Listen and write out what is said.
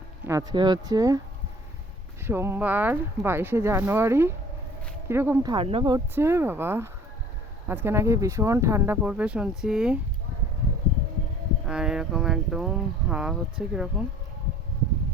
আজকে হচ্ছে সোমবার 22শে জানুয়ারি। কীরকম ঠান্ডা পড়ছে বাবা, আজকে নাকি ভীষণ ঠান্ডা পড়বে শুনছি। আর এরকম একদম হাওয়া হচ্ছে কীরকম।